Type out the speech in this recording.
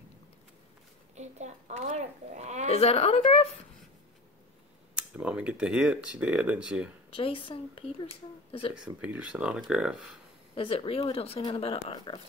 It's an autograph. Is that an autograph? Did Mommy get the hit? She did, didn't she? Jason Peterson? Is it Jason Peterson autograph? Is it real? I don't say nothing about an autograph.